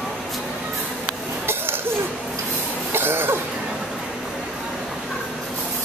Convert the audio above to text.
(no speech)